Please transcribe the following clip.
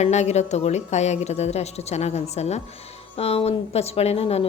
ಹಣ್ಣಾಗಿರೋದು ತೊಗೊಳ್ಳಿ, ಕಾಯಾಗಿರೋದಾದರೆ ಅಷ್ಟು ಚೆನ್ನಾಗಿ ಅನಿಸಲ್ಲ. ಒಂದು ಪಚ್ಚಬಳೆನ ನಾನು.